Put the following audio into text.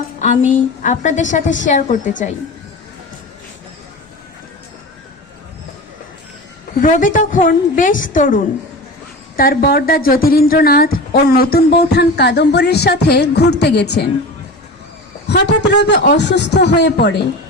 আমি আপনাদের সাথে শেয়ার করতে চাই। রবি তখন বেশ তরুণ। তার বরদা জ্যোতিরিন্দ্রনাথ ও নতুন বৌঠান কাদম্বরীর সাথে ঘুরতে গেছেন। হঠাৎ রবি অসুস্থ হয়ে পড়ে।